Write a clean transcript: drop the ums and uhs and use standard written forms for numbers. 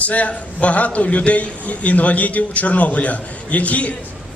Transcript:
Це багато людей, інвалідів Чорнобиля, які